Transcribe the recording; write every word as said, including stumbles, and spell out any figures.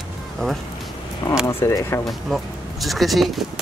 A ver. No, no se deja, güey. No, es que sí.